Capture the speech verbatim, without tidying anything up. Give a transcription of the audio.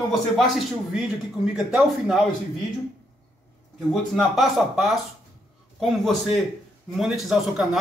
Então você vai assistir o vídeo aqui comigo até o final, esse vídeo. Eu vou te ensinar passo a passo como você monetizar o seu canal.